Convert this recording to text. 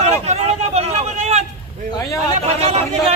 કરોડોના બંગલા બનાવ્યા. અહીંયા. અને 50 લાખની.